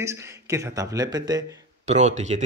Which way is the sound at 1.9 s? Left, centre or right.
Right.